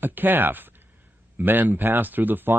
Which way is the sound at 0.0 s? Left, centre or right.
Right.